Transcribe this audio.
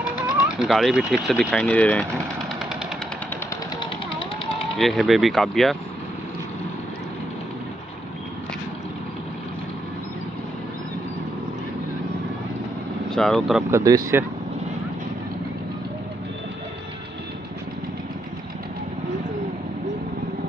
गाड़ी भी ठीक से दिखाई नहीं दे रहे हैं। ये है बेबी काव्या। चारों तरफ का दृश्य।